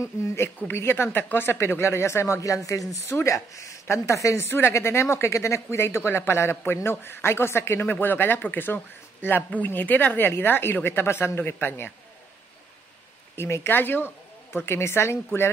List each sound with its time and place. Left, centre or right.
0.6 s speech: left
13.4 s speech: left